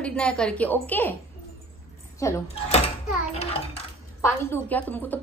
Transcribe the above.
खरीदना है करके। ओके चलो, पानी दूँ क्या तुमको? तो।